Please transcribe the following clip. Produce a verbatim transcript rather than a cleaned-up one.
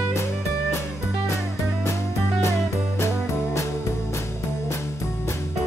(no speech)